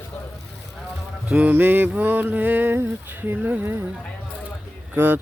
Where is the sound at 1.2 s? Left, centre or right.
Centre.